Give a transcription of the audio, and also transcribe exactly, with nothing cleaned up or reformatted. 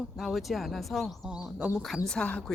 나오지 않아서 어, 너무 감사하고요.